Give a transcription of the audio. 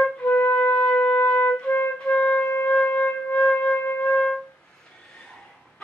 (no speech)